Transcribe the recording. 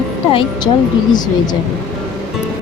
অনেকটাই জল রিলিজ হয়ে যাবে।